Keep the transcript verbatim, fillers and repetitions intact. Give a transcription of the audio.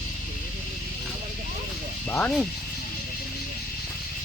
ബാ നീ.